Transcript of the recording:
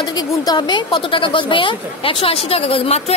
আমাদেরকে গুনতে হবে। কত টাকা গজ ভাইয়া? 180 টাকা গজ, মাত্র।